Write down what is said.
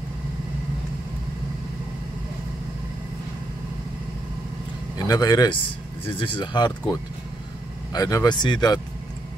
It never erase. This is a hard code. I never see that.